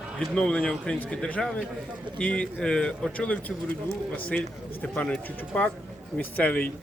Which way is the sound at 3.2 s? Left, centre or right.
Left.